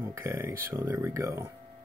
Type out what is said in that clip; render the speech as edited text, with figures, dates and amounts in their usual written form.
Okay, so there we go.